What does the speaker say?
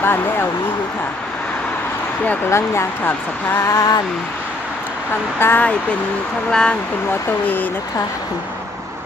บ้านยายแอลมีอยู่ค่ะ เที่ยวกำลังย่างข้ามสะพาน ข้างใต้เป็นข้างล่างเป็นมอเตอร์เวย์นะคะ